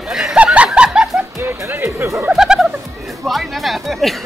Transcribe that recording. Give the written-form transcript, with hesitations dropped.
வாய் தானே.